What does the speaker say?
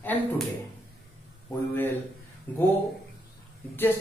And today we will go just